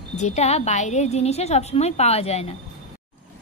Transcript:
যেটা বাইরের জিনিসে সবসময় পাওয়া যায় না।